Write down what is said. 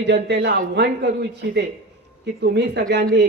जनतेला आव्हान करू इच्छिते की तुम्ही सगळ्यांनी.